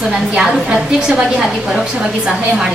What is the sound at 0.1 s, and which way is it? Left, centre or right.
A woman's voice, centre.